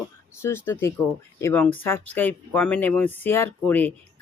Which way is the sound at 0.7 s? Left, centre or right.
Centre.